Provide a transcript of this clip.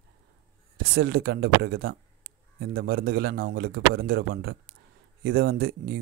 Result கண்ட பிறகு தான் இந்த மருந்துகளை நான் உங்களுக்கு பரிந்துரை பண்ணுறேன். இதை வந்து நீங்கள்.